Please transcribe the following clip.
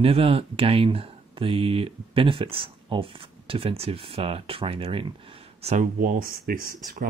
Never gain the benefits of defensive terrain they're in. So whilst this scrub